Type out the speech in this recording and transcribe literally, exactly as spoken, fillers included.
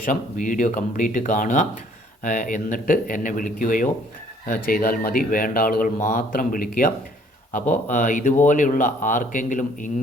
Video complete കാണുക, എന്നിട്ട് എന്നെ വിളിക്കുകയോ ചെയ്താൽ മതി. വേണ്ട ആളുകൾ മാത്രം വിളിക്കുക. അപ്പോൾ ഇതുപോലെയുള്ള ആർക്കെങ്കിലും.